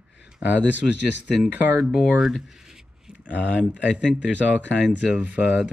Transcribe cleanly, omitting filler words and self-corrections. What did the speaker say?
This was just thin cardboard. I think there's all kinds of,